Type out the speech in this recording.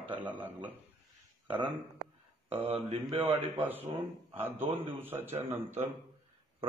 वाटायला लागलं, कारण लिंबेवाडीपासून हा 2 दिवसाच्या नंतर.